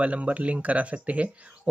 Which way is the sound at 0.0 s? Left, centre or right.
Right.